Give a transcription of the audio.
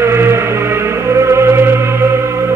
(no speech)